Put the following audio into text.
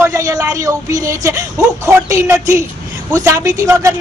અહીંયા લારીઓ ઊભી રહે છે. હું ખોટી નથી, હું સાબિતી વગર.